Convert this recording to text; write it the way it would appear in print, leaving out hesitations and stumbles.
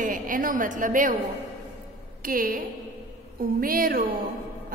એનો મતલબ એવો કે ઉમેરો.